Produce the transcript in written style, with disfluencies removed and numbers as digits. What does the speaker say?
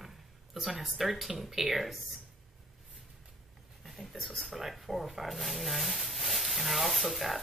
This one has 13 pairs. I think this was for like $4 or $5.99. And I also got